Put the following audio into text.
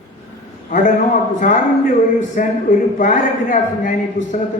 Adeno സാറിന്റെ ഒരു paragraph ഞാൻ ഈ പുസ്തകത്തിൽ.